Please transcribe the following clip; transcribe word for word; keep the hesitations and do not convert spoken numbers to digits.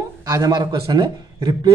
आज हमारा क्वेश्चन है रिप्लेस।